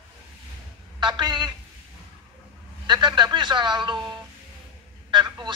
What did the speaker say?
Tapi ya kan tidak bisa lalu NU.